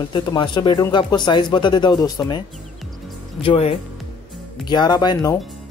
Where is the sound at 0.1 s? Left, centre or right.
Centre.